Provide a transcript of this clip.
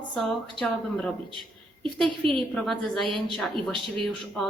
Co chciałabym robić. I w tej chwili prowadzę zajęcia i właściwie już od